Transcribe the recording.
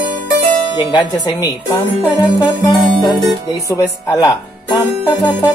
Y enganchas en mi. Pam, para, pa, pa, pa. Y ahí subes a la. Pam, pa, pa, pa.